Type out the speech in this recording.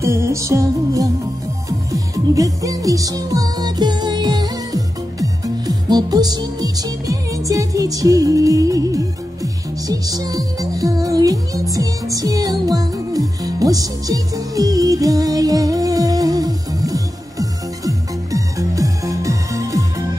的手。哥哥，你是我的人，我不许你去别人家提亲。世上的好人有千千万，我是最疼你的人。